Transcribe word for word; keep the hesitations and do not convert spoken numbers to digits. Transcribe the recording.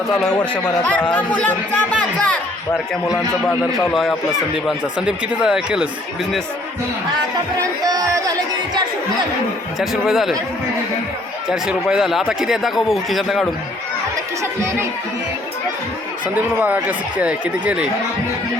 चालू आहे वर्षभरातला. बारका मुलांचा बाजार. बारक्या मुलांचा बाजार चालू आहे आपला संदीपांचा. संदीप, कितीचा केलंस बिझनेस? आतापर्यंत झालं की चारशे रुपये झाले. चारशे रुपये झाले, चारशे रुपये झाले. आता किती आहेत दाखव बघू खिशात काढून. आता खिशात लय नाही. संदीपनं बघा कसं के- किती केले.